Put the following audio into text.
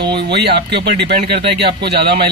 तो वही आपके ऊपर डिपेंड करता है कि आपको ज़्यादा माइलेज।